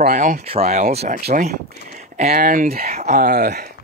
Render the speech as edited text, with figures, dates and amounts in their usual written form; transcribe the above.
Trials actually, and